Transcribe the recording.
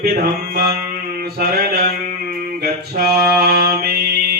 धम्मं शरणं गच्छामि।